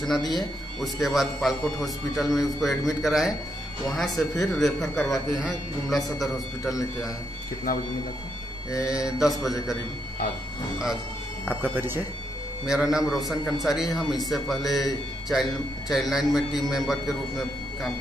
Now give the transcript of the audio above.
सूचना दिए। उसके बाद पालकोट हॉस्पिटल में उसको एडमिट कराए, वहाँ से फिर रेफर करवा के यहाँ गुमला सदर हॉस्पिटल लेके आए। कितना बजे मिला था? 10 बजे करीब आज। आपका परिचय? मेरा नाम रोशन कंसारी है। हम इससे पहले चाइल्ड लाइन में टीम मेंबर के रूप में काम।